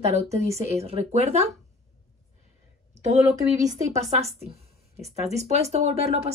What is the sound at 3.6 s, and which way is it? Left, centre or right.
Speech, right.